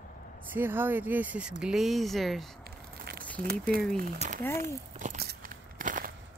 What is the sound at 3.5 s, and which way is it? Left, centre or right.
Speech, right.